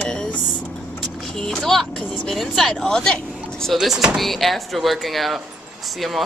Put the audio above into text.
He needs a walk because he's been inside all day. So this is me after working out. See, I'm all